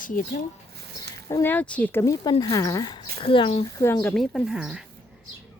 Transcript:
ฉีดทั้งแนวฉีดก็มีปัญหา เครื่องก็มีปัญหา